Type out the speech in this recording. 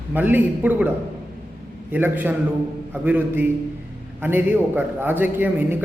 మళ్ళీ ఇప్పుడు కూడా ఎలక్షన్లు, అభివృద్ధి అనేది ఒక రాజకీయం ఎన్నికల.